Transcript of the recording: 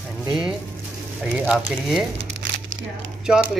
अंडे और ये आपके लिए चॉकलेट।